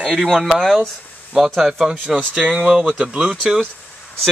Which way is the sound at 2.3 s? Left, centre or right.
Right.